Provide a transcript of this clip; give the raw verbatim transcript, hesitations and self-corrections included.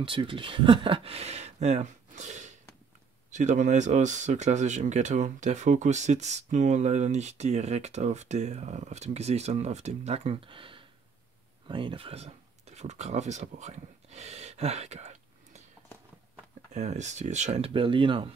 Anzüglich. Naja. Sieht aber nice aus, so klassisch im Ghetto. Der Fokus sitzt nur leider nicht direkt auf der, auf dem Gesicht, sondern auf dem Nacken. Meine Fresse. Der Fotograf ist aber auch ein... Ach, egal. Er ist, wie es scheint, Berliner.